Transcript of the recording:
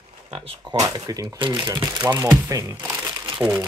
That's quite a good inclusion. One more thing. Oh,